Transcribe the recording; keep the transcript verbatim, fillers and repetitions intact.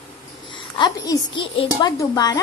अब इसकी एक बार दोबारा।